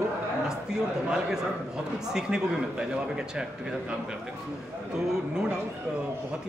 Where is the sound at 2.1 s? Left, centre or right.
Centre.